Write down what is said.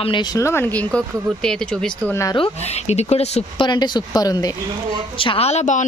Combination లో మనకి ఇంకొక కుర్తీ అయితే చూపిస్తూ ఉన్నారు. ఇది కూడా సూపర్ అంటే సూపర్ ఉంది, చాలా బాగుంది.